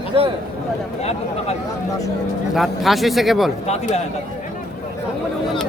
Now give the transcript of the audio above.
দাঁত ফাঁস হয়েছে কেবল।